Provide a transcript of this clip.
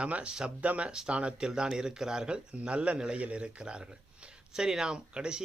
சப்தம ஸ்தானத்தில் தான் இருக்கிறார்கள், நல்ல நிலையில் இருக்கிறார்கள். சரி, நாம் கடைசி.